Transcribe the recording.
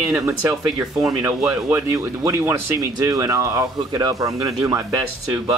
in Mattel figure form. You know, what do you want to see me do, and I'll hook it up, or I'm going to do my best to. But